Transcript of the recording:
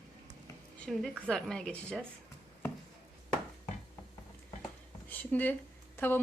Şimdi kızartmaya geçeceğiz. Şimdi tavamızı